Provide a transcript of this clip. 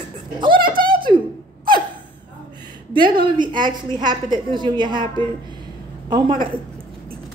What I told you. They're going to be actually happy that this union happened. Oh my God.